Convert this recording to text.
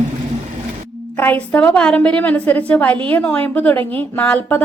ക്രൈസ്തവ പാരമ്പര്യമനുസരിച്ച് വലിയ നോയമ്പ് തുടങ്ങി 40.